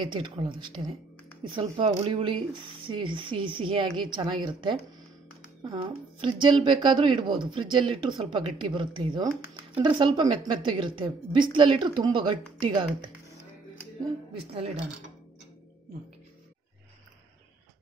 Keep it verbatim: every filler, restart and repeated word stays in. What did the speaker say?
ಎತ್ತಿಟ್ಕೊಳ್ಳೋದಷ್ಟೇ. ಇದು ಸ್ವಲ್ಪ ಹುಳಿ ಹುಳಿ ಸಿಹಿ ಸಿಹಿ ಸಿಹಿಯಾಗಿ ಚೆನ್ನಾಗಿರುತ್ತೆ. ಫ್ರಿಜ್ಜಲ್ಲಿ ಬೇಕಾದರೂ ಇಡ್ಬೋದು. ಫ್ರಿಜ್ಜಲ್ಲಿಟ್ಟರು ಸ್ವಲ್ಪ ಗಟ್ಟಿ ಬರುತ್ತೆ ಇದು. ಅಂದರೆ ಸ್ವಲ್ಪ ಮೆತ್ತ ಮೆತ್ತಗಿರುತ್ತೆ. ಬಿಸಿಲಲ್ಲಿಟ್ಟರು ತುಂಬ ಗಟ್ಟಿಗಾಗುತ್ತೆ. ಬಿಸಿಲಲ್ಲಿ ಇಡೋಣ. ಓಕೆ.